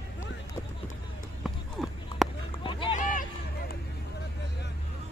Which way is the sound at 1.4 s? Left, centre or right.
Centre.